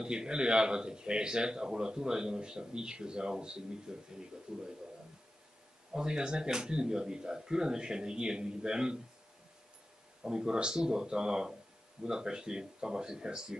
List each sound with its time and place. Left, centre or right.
0.0 s speech: right
5.9 s speech: centre
10.2 s speech: centre